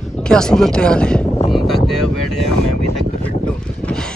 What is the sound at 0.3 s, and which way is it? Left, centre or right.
Vehicle, centre.